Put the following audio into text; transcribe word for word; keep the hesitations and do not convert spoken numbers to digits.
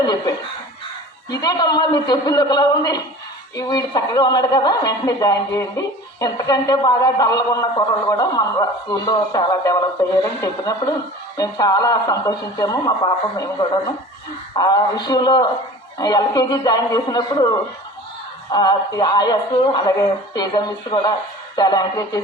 చెప్పాడు. ఇదేటమ్మా మీరు చెప్పింది ఒకలా ఉంది, ఈ వీడు చక్కగా ఉన్నాడు కదా, వెంటనే జాయిన్ చేయండి, ఎంతకంటే బాగా డల్గా ఉన్న కుర్రలు కూడా మన స్కూల్లో చాలా డెవలప్ అయ్యారని చెప్పినప్పుడు మేము చాలా సంతోషించాము, మా పాప మేము కూడాను. ఆ విషయంలో ఎల్కేజీ జాయిన్ చేసినప్పుడు ఆయాస్ అలాగే తేజ మిస్ కూడా చాలా ఎంకరేజ్ చేసి.